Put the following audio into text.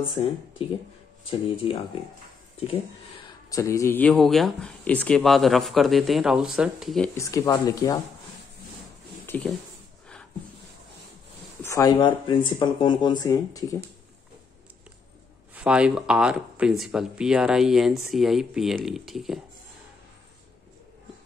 हैं, ठीक है। चलिए जी आगे, ठीक है, चलिए जी ये हो गया। इसके बाद रफ कर देते हैं राहुल सर, ठीक है। इसके बाद लिखिए आप, ठीक है, 5R principal कौन कौन से हैं, ठीक है, 5R principle, PRINCIPLE, ठीक है।